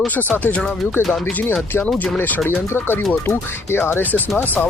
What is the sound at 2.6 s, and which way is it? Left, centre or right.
Speech, left.